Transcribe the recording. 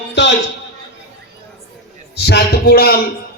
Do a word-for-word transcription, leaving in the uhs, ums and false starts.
नुकतंच Satpura.